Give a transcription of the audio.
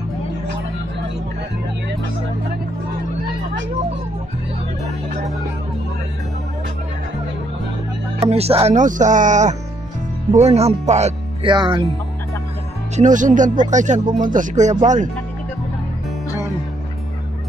Kami sa ano, sa Burnham Park. Yan. Sinusundan po kayo saan pumunta si Kuya Bal. Yan.